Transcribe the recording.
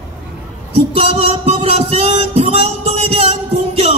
국가보안법을 앞세운 평화운동에 대한 공격.